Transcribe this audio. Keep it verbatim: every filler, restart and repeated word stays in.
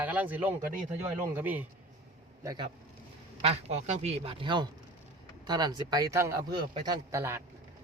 กำลังสิลงก็นี่ทยอยลงก็มี นะครับ ไปออกทางพี่บาทเฮา ทางนั้นสิไปทางอำเภอไปทางตลาด